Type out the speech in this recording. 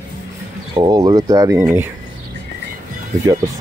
Oh, look at that, Annie. They got the